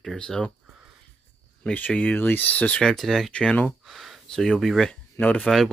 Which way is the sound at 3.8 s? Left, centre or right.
Centre.